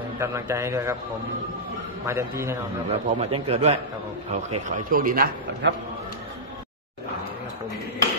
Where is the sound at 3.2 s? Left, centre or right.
Right.